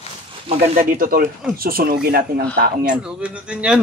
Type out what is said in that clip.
Maganda dito, tol. Susunugin natin ang taong yan. Sunugin natin yan.